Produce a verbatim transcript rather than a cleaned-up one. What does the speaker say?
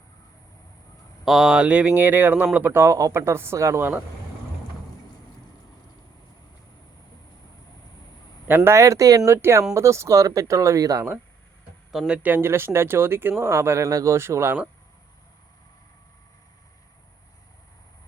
Living area കടന്ന് നമ്മളിപ്പോൾ to open terrace കാണുവാണ്. രണ്ടായിരത്തി എണ്ണൂറ്റി അമ്പത് സ്ക്വയർ ഫീറ്റുള്ള വീടാണ്. തൊണ്ണൂറ്റി അഞ്ച് ലക്ഷം രൂപ ചോദിക്കുന്നു. ആ വില നെഗോഷ്യബിളാണ്.